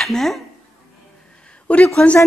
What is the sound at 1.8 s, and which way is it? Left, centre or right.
Speech, centre.